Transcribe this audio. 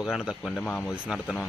തക്കുവിന്റെ മാമോദിസ നടത്തണം.